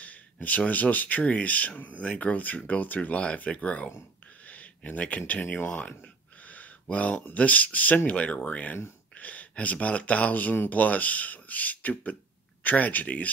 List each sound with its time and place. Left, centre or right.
0.0 s speech: left
6.4 s a sound: left
7.3 s speech: left